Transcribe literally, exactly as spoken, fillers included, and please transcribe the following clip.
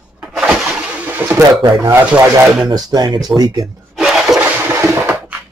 It's stuck right now. That's why I got it in this thing. It's leaking.